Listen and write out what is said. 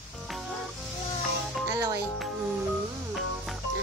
อร่อย